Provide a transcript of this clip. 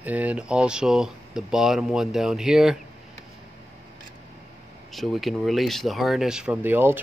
And also the bottom one down here, so we can release the harness from the alternator.